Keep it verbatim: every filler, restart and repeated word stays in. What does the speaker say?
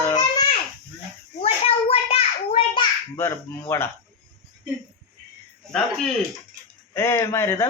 वडा वडा वडा. बर, वडा दाव की. ए मायरे, दाव.